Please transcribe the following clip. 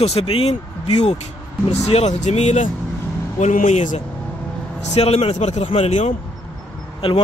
76 بيوك من السيارات الجميلة والمميزة. السيارة اللي معنا تبارك الرحمن اليوم ألوان.